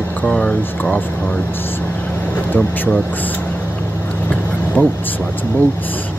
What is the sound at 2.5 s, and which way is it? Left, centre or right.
Speech, left.